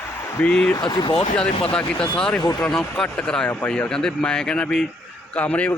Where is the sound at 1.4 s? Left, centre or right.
Centre.